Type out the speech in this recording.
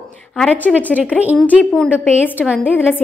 அரைச்சி வச்சிருக்கிற இஞ்சி பூண்டு பேஸ்ட் வந்து இதில்.